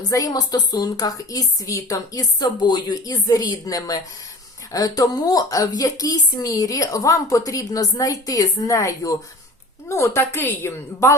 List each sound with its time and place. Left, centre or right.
0.1 s speech: left
3.2 s a woman's voice: left